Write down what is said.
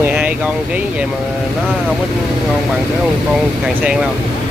12 con ký vậy mà nó không có ngon bằng cái con càng sen đâu.